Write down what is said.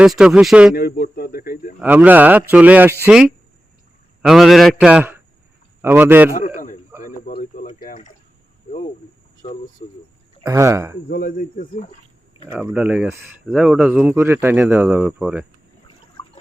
Forest অফিসে আমরা চলে আসছি। আমাদের একটা আমাদের হ্যাঁ আপনার লেগেছে, যাই ওটা জুম করে টাইনে দেওয়া যাবে পরে।